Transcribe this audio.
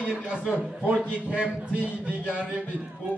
Alltså, folk gick hem tidigare. Och